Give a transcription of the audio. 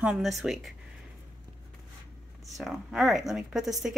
Home this week. So, all right, let me put this together.